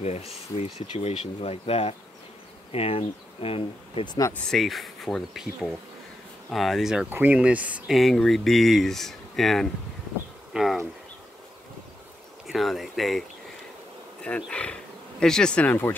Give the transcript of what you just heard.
This, leave situations like that, and it's not safe for the people. These are queenless, angry bees, and you know, and it's just an unfortunate.